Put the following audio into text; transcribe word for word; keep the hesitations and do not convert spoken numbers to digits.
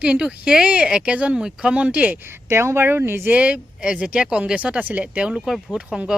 কিন্তু সেই একেজন মুখ্যমন্ত্ৰীয়ে তেওঁ বাৰু নিজে যেতিয়া কংগ্ৰেছত আছিলে, তেওঁলোকৰ ভোট সংগ্ৰহ।